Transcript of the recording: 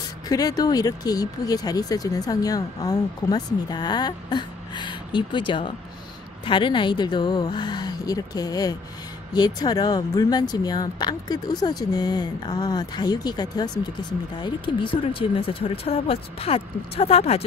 그래도 이렇게 이쁘게 잘 있어주는 성형, 고맙습니다. 이쁘죠? 다른 아이들도 이렇게 얘처럼 물만 주면 빵긋 웃어주는 다육이가 되었으면 좋겠습니다. 이렇게 미소를 지으면서 저를 쳐다봐.